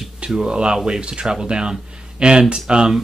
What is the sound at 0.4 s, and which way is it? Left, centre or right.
Speech, right.